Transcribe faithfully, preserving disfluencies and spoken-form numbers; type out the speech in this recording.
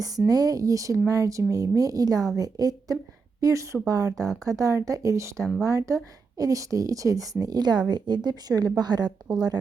İçerisine yeşil mercimeğimi ilave ettim. Bir su bardağı kadar da eriştem vardı. Erişteyi içerisine ilave edip şöyle baharat olarak.